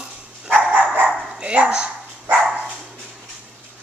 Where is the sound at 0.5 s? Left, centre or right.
Right.